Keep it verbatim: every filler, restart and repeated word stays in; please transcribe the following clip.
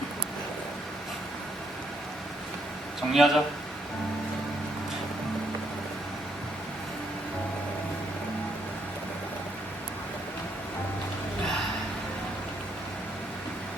정리하자.